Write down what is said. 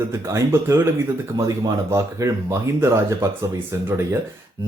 57 வீதத்துக்கும் அதிகமான வாக்குகள் மஹிந்த ராஜபக்சவை சென்றடைய.